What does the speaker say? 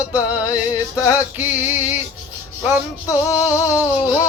তাই থাকি প্রান্ত।